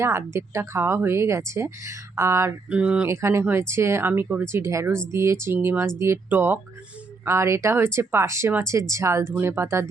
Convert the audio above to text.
অর্ধেকটা খাওয়া হয়ে গেছে। আর এখানে হয়েছে, আমি করেছি ঢ্যাঁড়স দিয়ে চিংড়ি মাছ দিয়ে টক, আর এটা হয়েছে পার্শে মাছের ঝাল ধনে পাতা।